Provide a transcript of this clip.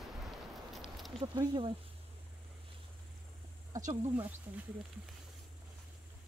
Запрыгивай. О чем думаешь, что интересно?